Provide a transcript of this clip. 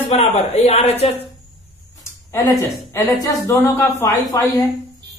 बराबर RHS LHS, LHS दोनों का 5i है।